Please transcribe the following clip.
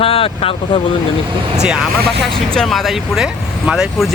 কার কথা বলুন জানি একটু। যে আমার বাসা শিবচর মাদারীপুরে, মাদারীপুর।